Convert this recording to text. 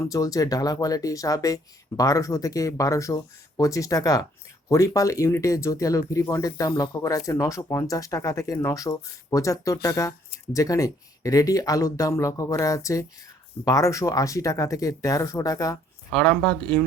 চলছে ডালা কোয়ালিটি হিসাবে 1200 থেকে 1225 টাকা। হরিপাল ইউনিটে জ্যোতি আলুর ফ্রি বন্ডের দাম লক্ষ্য করা যাচ্ছে 950 টাকা থেকে 975 টাকা, যেখানে রেডি আলুর দাম লক্ষ্য করা যাচ্ছে 1280 টাকা থেকে 1300 টাকা। আরামবাগ।